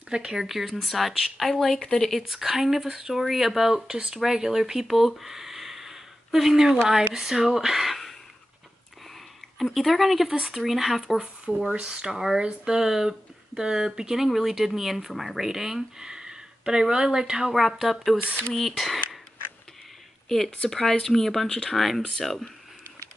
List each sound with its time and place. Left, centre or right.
0.1 s speech: centre
9.8 s speech: centre
11.1 s speech: centre
20.2 s speech: centre